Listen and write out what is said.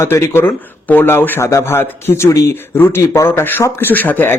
তৈরি করুন। পোলাও, সাদা ভাত, খিচুড়ি, রুটি, পরোটা সবকিছুর সাথে।